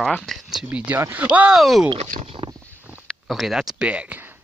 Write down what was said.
Rock to be done. Whoa! Okay, that's big.